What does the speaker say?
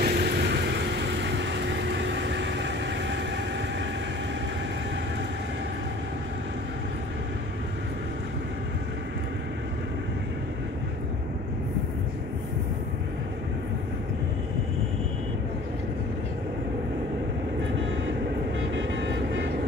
(no speech)